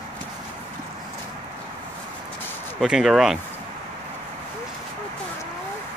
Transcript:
What can go wrong?